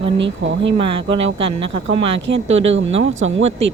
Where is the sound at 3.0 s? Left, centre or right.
Right.